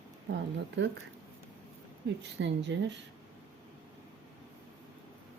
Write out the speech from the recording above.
Bağladık. 3 zincir.